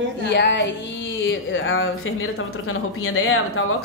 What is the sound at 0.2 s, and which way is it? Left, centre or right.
A woman's voice, left.